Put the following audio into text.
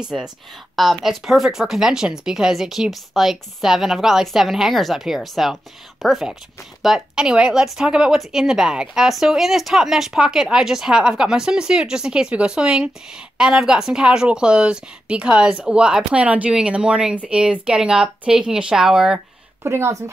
Pieces. It's perfect for conventions because it keeps like seven. I've got like seven hangers up here, so perfect. But anyway, let's talk about what's in the bag. So in this top mesh pocket, I've got my swimsuit just in case we go swimming, and I've got some casual clothes because what I plan on doing in the mornings is getting up, taking a shower, putting on some